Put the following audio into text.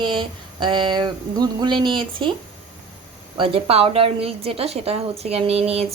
দুধ গুলে নিয়েছি, ওই যে পাউডার মিল্ক যেটা, সেটা হচ্ছে গিয়ে আমি নিয়ে নিয়েছি।